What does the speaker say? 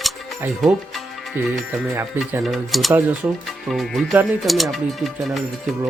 I hope કે તમે આપણી ચેનલ જોતા જશો, તો ભૂલતા નહીં તમે આપણી YouTube channel Vicky blog.